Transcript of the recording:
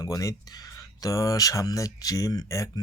গণিত। তো সামনে জিম এক।